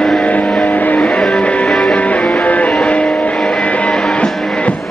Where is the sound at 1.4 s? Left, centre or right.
Centre.